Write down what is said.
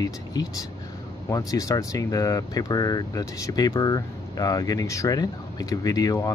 To eat. Once you start seeing the tissue paper getting shredded, I'll make a video on.